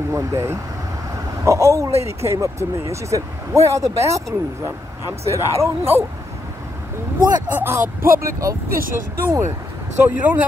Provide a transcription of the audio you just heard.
One day, an old lady came up to me and she said, "Where are the bathrooms?" I said, "I don't know. What are our public officials doing?" So you don't have